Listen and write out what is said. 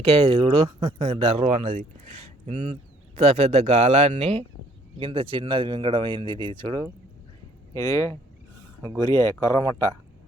చూడు డర్రు అన్నది. ఇంత పెద్ద గాలాన్ని ఇంత చిన్నది మింగడం అయింది. ఇది చూడు, ఇది గురియే కొర్రమట్ట.